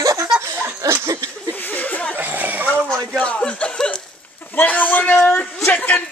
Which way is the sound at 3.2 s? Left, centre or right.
Left.